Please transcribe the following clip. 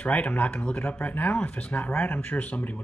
Right, I'm not going to look it up right now. If it's not right, I'm sure somebody would.